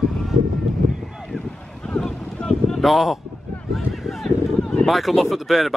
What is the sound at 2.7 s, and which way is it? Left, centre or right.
Speech, centre.